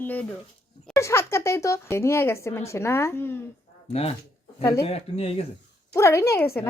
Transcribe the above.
সাত কাতাই তো নিয়ে গেছে মানুষে না? না। তাহলে? একটা নিয়ে গেছে। পুরাটাই নিয়ে গেছে না?